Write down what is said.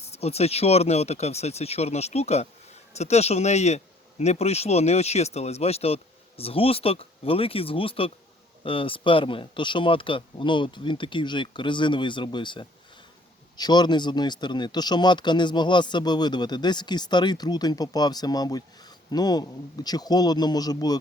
Оце чорне, отака вся ця чорна штука, це те, що в неї не пройшло, не очистилось. Бачите, от згусток, великий згусток сперми. То, що матка, воно от він такий вже як резиновий зробився. Чорний з одної сторони. То, що матка не змогла з себе видавати. Десь якийсь старий трутень попався, мабуть. Ну, чи холодно може було.